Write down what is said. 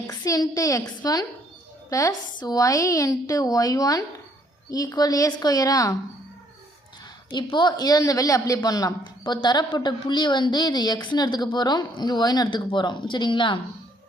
X into x1 plus y into y1 equal a ஸ்கொயரா? இப்போது இதை இந்த வெளியே அப்ளை பண்ணலாம். இப்போ தரப்பட்ட புள்ளி வந்து இது எக்ஸ்னு எடுத்துக்க போகிறோம், இங்கே ஒய்னு எடுத்துக்க போகிறோம், சரிங்களா?